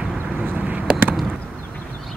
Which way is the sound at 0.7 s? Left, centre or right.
Right.